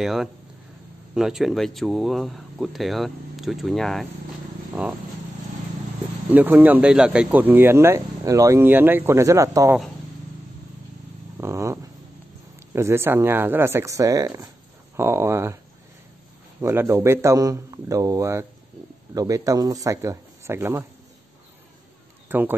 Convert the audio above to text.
Hơn, nói chuyện với chú cụ thể hơn, chú chủ nhà ấy. Đó. Nếu không nhầm đây là cái cột nghiến đấy, lõi nghiến đấy, cột này rất là to. Đó. Ở dưới sàn nhà rất là sạch sẽ, họ gọi là đổ bê tông, đổ bê tông sạch rồi, sạch lắm rồi, không có.